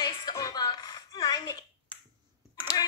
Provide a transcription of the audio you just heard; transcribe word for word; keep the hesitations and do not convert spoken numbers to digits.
Over nine.